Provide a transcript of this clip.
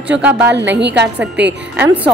बच्चों का बाल नहीं काट सकते। I am.